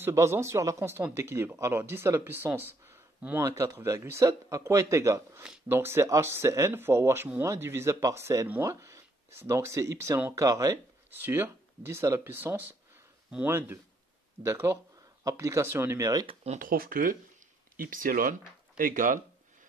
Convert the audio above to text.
Se basant sur la constante d'équilibre. Alors 10 à la puissance moins 4,7, à quoi est égal? Donc c'est HCN fois OH moins divisé par CN moins. Donc c'est y carré sur 10 à la puissance moins 2. D'accord? Application numérique, on trouve que y égale